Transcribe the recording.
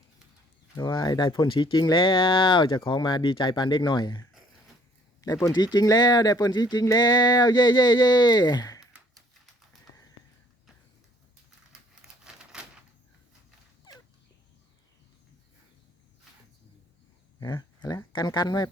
ว้าย ได้พ่นสีจริงแล้ว เจ้าของมาดีใจปานเด็กน้อย ได้พ่นสีจริงแล้ว ได้พ่นสีจริงแล้ว เย่ เย่ เย่ นะ เอาละ กันไว้